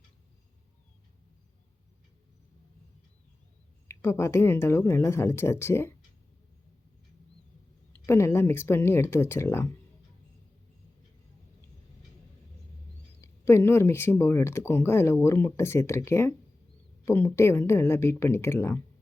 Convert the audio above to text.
இப்போ பார்த்திங்கன்னா இந்த அளவுக்கு நல்லா சலிச்சாச்சு. இப்போ நல்லா மிக்ஸ் பண்ணி எடுத்து வச்சிடலாம். இப்போ இன்னொரு மிக்சிங் பவுல் எடுத்துக்கோங்க. அதில் ஒரு முட்டை சேர்த்துருக்கேன். இப்போ முட்டையை வந்து நல்லா பீட் பண்ணிக்கிறலாம்.